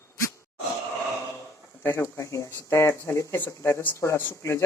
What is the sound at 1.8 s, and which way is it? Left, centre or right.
Speech, left.